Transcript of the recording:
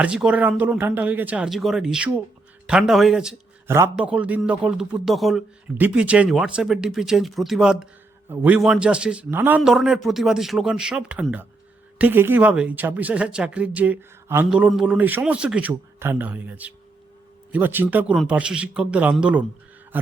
আরজিকরের আন্দোলন ঠান্ডা হয়ে গেছে, আরজিকরের ইস্যু ঠান্ডা হয়ে গেছে, রাত দখল, দিন দখল, দুপুর দখল, ডিপি চেঞ্জ, হোয়াটসঅ্যাপের ডিপি চেঞ্জ, প্রতিবাদ, we want justice, নানান ধরনের প্রতিবাদী স্লোগান সব ঠান্ডা। ঠিক একইভাবে এই 26,000 চাকরির যে আন্দোলন বলুন, এই সমস্ত কিছু ঠান্ডা হয়ে গেছে। এবার চিন্তা করুন, পার্শ্ব শিক্ষকদের আন্দোলন আর